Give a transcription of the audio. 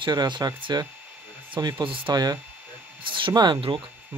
Reatrakcję. Co mi pozostaje? Wstrzymałem druk.